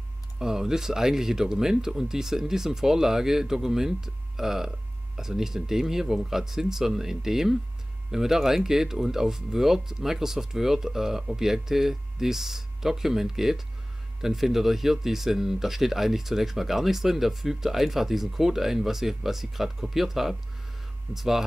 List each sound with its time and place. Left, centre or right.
0.4 s speech: centre